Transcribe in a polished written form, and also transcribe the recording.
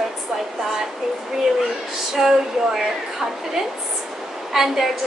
Like that, they really show your confidence, and they're just